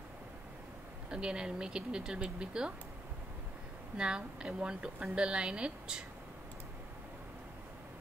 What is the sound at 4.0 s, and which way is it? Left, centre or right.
A woman's voice, centre.